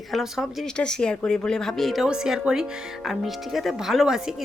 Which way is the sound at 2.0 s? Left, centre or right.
Centre.